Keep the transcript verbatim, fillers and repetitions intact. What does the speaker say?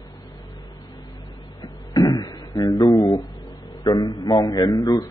ดู จนมองเห็นรู้